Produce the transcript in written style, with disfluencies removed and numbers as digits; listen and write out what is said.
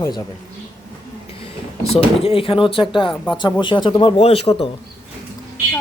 হয়ে যাবে। সো এই যে এইখানে হচ্ছে একটা বাচ্চা বসে আছে, তোমার বয়স কত?